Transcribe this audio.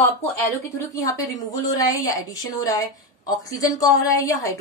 आपको एरो के थ्रू कि यहाँ पे रिमूवल हो रहा है या एडिशन हो रहा है, ऑक्सीजन का हो रहा है या हाइड्रोजन।